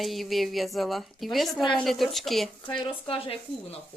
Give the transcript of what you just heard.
Її вив'язала і вислала ниточки. Хай розкаже, яку вона хоче.